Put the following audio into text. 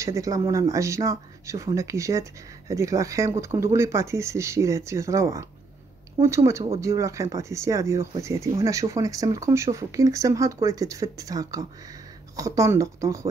هذيك لامونه المعجنه. شوفوا هنا كي جات هذيك la crème، قلت لكم تقولي pâtisserie الشيرات، جات روعه. وأنتم تبغوا ديروا la crème pâtissière ديروا خواتاتي. وهنا شوفوا نقسم لكم، شوفوا كي نقسمها تقولي تتفتت هكا قطن قطن.